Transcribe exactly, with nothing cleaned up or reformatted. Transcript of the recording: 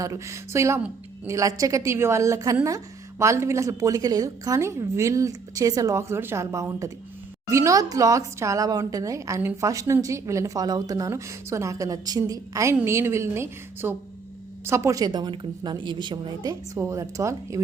So ఇలా లచ్చక్క TV వాళ్ళ కన్నా వాళ్ళని వీళ్ళు అసలు పోలిక లేదు, కానీ వీళ్ళు చేసే వ్లాగ్స్ కూడా చాలా బాగుంటుంది. వినోద్ వ్లాగ్స్ చాలా బాగుంటున్నాయి. అండ్ నేను ఫస్ట్ నుంచి వీళ్ళని ఫాలో అవుతున్నాను. సో నాకు నచ్చింది అండ్ నేను వీళ్ళని సో సపోర్ట్ చేద్దాం అనుకుంటున్నాను ఈ విషయంలో అయితే. So that's all.